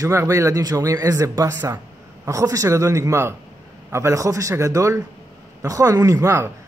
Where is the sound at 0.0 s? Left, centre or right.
Right.